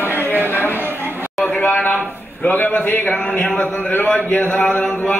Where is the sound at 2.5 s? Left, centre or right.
Left.